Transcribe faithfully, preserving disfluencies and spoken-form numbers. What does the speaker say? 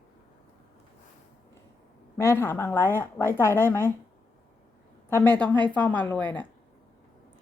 แม่ถามอังไลอะไว้ใจได้ไหม ถ้าแม่ต้องให้เฝ้ามารวยน่ะ